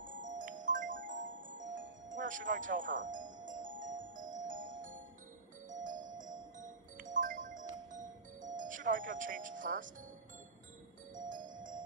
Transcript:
Where should I tell her? Should I get changed first?